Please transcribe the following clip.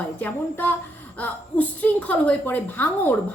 যেমনটা উচ্ছৃঙ্খল হয়ে পড়ে, ভাঙড়।